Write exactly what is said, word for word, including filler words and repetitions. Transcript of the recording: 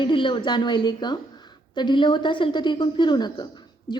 ढिलं जाणवायले का? तर ढिलं होत असेल तर तिकडून फिरू नका.